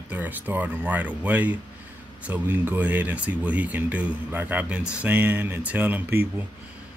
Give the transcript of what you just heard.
There starting right away, so we can go ahead and see what he can do. Like I've been saying and telling people,